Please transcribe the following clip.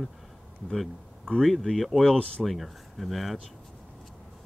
the oil slinger, and that's.